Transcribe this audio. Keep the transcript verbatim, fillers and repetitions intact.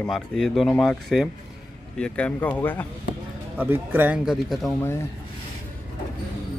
Mark, ये दोनों mark same. ये कैम का हो गया। अभी क्रैंक का दिखाता हूँ मैं।